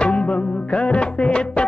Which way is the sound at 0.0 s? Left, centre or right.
Left.